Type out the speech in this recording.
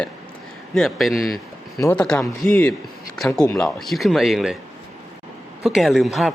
เนี่ยเป็นนวัตกรรมที่ทั้งกลุ่มเราคิดขึ้นมาเองเลย พวกแกลืมภาพ